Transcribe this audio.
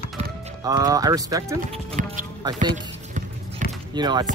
I respect him. I think, you know, at